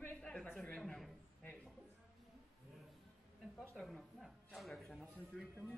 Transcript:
Heeft eigen meegenomen. Helemaal goed. En het past ook nog. Nou, het zou leuk zijn als ze natuurlijk.